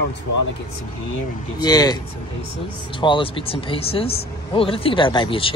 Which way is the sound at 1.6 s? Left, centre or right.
Centre.